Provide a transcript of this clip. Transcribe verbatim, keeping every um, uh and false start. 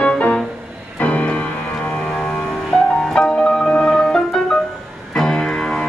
(no speech)